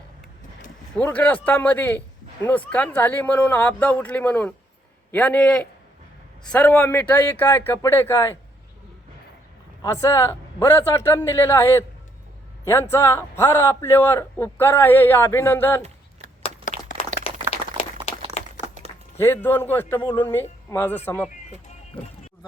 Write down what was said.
पूरग्रस्तामध्ये नुकसान झाली म्हणून, आपदा उठली म्हणून याने सर्व मिठाई काय, कपडे काय, असं बरंच आटम दिलेलं आहेत. यांचा फार आपल्यावर उपकार आहे, या अभिनंदन. हे दोन गोष्ट बोलून मी माझं समाप्त.